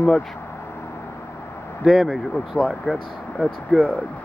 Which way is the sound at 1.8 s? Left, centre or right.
Centre.